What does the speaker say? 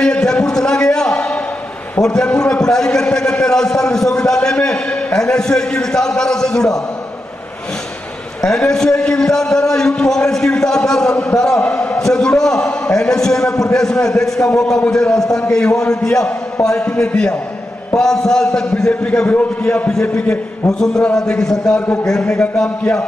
ये जयपुर चला गया और जयपुर में पढ़ाई करते करते राजस्थान विश्वविद्यालय में एनएसयूआई की विचारधारा से जुड़ा। एनएसयूआई की विचारधारा, यूथ कांग्रेस की विचारधारा से जुड़ा। एनएसयूआई में प्रदेश में अध्यक्ष का मौका मुझे राजस्थान के युवाओं ने दिया, पार्टी ने दिया। 5 साल तक बीजेपी का विरोध किया, बीजेपी के वसुंधरा राजे की सरकार को घेरने का काम किया।